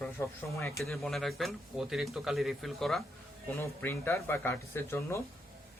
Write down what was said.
আপনারা সবসময় একটা জিনিস মনে রাখবেন, অতিরিক্ত কালি রিফিল করা কোনো প্রিন্টার বা কার্টিসের জন্য।